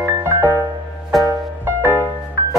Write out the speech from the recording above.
(no speech)